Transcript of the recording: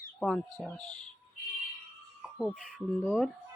50। খুব সুন্দর।